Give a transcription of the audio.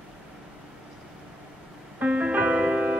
(no speech)